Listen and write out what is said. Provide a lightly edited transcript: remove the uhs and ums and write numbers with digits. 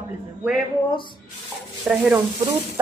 De huevos, trajeron fruta.